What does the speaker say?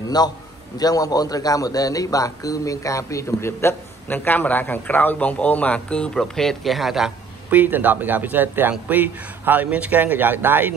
ណោះ។ អញ្ចឹងបងប្អូនត្រូវការ model នេះបាទគឺមានការពារជំរាបទឹកនិងកាមេរ៉ាខាងក្រោយបងប្អូនបាទគឺប្រភេទគេហៅថា2ទៅ10 megapixel ទាំងពីរហើយមានឆ្កែងក្រយៅដៃ។